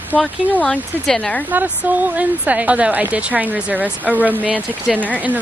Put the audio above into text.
Walking along to dinner, not a soul in sight. Although I did try and reserve us a romantic dinner in the